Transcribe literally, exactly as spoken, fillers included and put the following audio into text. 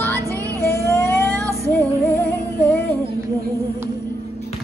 Else.